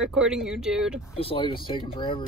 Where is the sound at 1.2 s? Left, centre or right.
Centre.